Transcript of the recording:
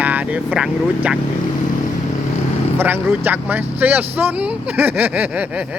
าเนี่ยฝรั่งรู้จัก ฝรั่งรู้จักไหมเสียซุน